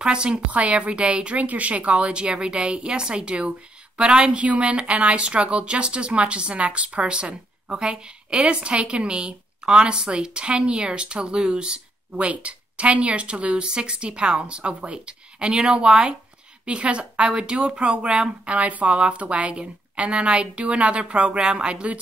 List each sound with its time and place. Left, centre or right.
0.0 s speech: right
0.5 s speech: right